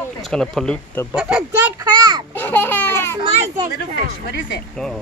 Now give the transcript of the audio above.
It's going to pollute the bucket. That's a dead crab. That's my dead crab. Little fish. What is it? Uh-oh.